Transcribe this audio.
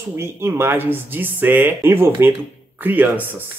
Possuir imagens de Zé envolvendo crianças.